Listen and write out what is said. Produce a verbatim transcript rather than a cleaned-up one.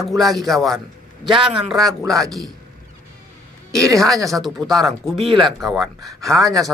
Ragu lagi kawan, jangan ragu lagi. Ini hanya satu putaran, kubilang kawan, hanya satu.